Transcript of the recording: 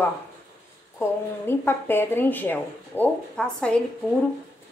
Ó, com limpa-pedra em gel, ou passa ele puro.